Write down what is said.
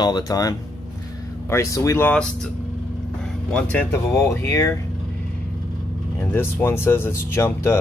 All the time. All right, so we lost 1/10 of a volt here, and this one says it's jumped up.